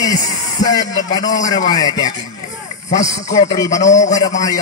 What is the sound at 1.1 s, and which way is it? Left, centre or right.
A man's voice, centre.